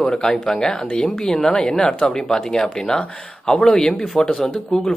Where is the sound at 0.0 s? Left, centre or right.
Centre.